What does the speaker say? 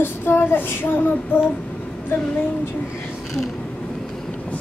The star that shone above the manger.